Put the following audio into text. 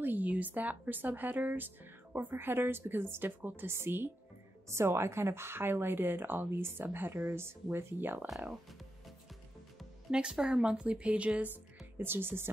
Use that for subheaders or for headers because it's difficult to see. So I kind of highlighted all these subheaders with yellow. Next, for her monthly pages, it's just a